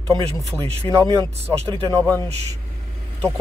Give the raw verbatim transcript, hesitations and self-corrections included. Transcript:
Estou mesmo feliz. Finalmente, aos trinta e nove anos, estou